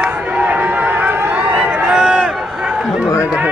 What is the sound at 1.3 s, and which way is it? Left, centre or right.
Run, right.